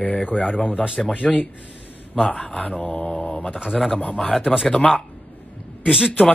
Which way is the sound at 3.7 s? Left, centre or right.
Centre.